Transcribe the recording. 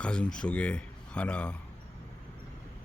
가슴속에 하나.